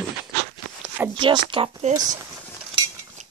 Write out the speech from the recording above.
I just got this.